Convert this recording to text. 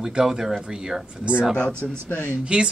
We go there every year for the summer. Whereabouts in Spain? He's